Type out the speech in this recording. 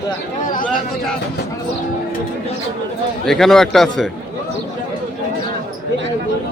এখানেও একটা আছে।